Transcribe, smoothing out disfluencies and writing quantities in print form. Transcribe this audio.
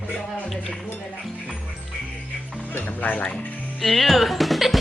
เป็นน้ำลายไหล อือ